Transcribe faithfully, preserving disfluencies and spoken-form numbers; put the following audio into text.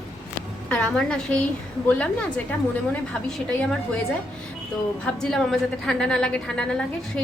আর আমার না সেই বললাম না, যেটা মনে মনে ভাবি সেটাই আমার হয়ে যায়। তো ভাবছিলাম আমার যাতে ঠান্ডা না লাগে, ঠান্ডা না লাগে, সেই।